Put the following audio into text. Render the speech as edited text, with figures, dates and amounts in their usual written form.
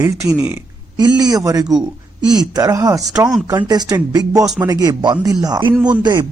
ಹೇಳ್ತೀನಿ, ಇಲ್ಲಿಯವರೆಗೂ ಈ ತರಹ strong contestant big boss ಮನೆಗೆ ಬಂದಿಲ್ಲ. ಇನ್ಮುಂದೆ.